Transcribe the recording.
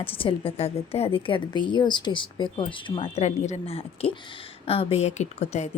ಆಚೆ ಚೆಲ್ಲಬೇಕಾಗುತ್ತೆ. ಅದಕ್ಕೆ ಅದು ಬೇಯೋಷ್ಟು ಎಷ್ಟು ಬೇಕೋ ಅಷ್ಟು ಮಾತ್ರ ನೀರನ್ನು ಹಾಕಿ ಬೇಯೋಕೆ ಇಟ್ಕೋತಾ ಇದ್ದೀನಿ.